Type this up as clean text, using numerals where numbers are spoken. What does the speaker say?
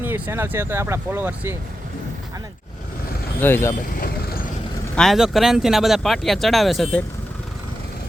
Channel છે તો આપણા ફોલોવર છે. આનંદ જોઈ જો આ બધા. અહીંયા જો ક્રેનથી આ બધા પાટિયા ચડાવે છે તે.